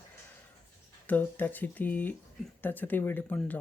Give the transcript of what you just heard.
तर त्याचं ते वेडेपण.